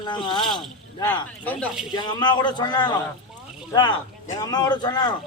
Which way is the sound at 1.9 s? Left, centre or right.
Centre.